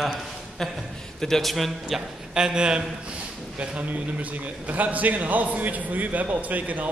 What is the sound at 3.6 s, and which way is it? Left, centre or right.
A man's voice, right.